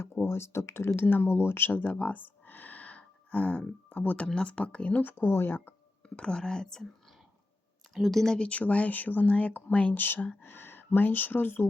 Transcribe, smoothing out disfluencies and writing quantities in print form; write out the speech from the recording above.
Когось, тобто людина молодша за вас, або там навпаки, ну в кого як програється. Людина відчуває, що вона як менша, менш розумна.